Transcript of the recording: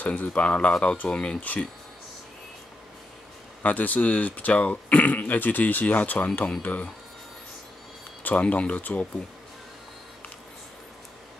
程式把它拉到桌面去。那这是比较 HTC 它传统的桌布。